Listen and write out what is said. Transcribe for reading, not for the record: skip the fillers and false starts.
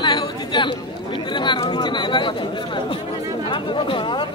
ଭିତରେ ମାର, କିଛି ନାହିଁ ଭାଇ, ଭିତରେ ମାର।